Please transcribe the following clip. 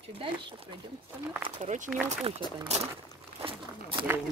Чуть дальше пройдем со мной. Короче, не упустят они.